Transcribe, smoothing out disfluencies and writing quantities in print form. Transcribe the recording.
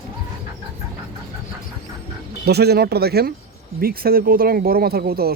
দর্শক, যে নটটা দেখেন, বিগ সাইজের কবুতর এবং বড় মাথার কবুতর।